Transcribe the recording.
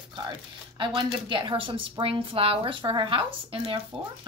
Card. I wanted to get her some spring flowers for her house, and therefore